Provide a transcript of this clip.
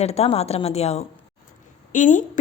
എടുത്താൽ മാത്രം മതിയാവും. ഇനി.